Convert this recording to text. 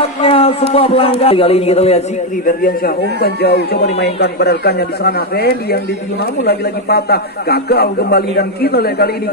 Sebuah pelanggan. Kali ini kita lihat Zikri Ferdiansyah umpan jauh coba dimainkan kepada rekannya di sana Fendi yang dituju, namun lagi-lagi patah, gagal kembali. Dan kita lihat kali ini.